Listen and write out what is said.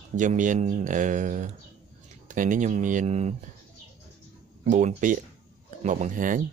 យើងមានថ្ងៃនេះខ្ញុំមាន4ពាក្យមកបង្ហាញ។